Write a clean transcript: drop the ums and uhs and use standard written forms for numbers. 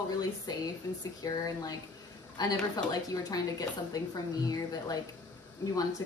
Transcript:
Really safe and secure, and like I never felt like you were trying to get something from me or that like you wanted to.